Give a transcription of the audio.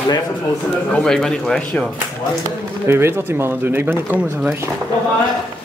Kom, ik ben hier weg, joh. Je weet wat die mannen doen. Ik ben hier, kom, we zijn weg.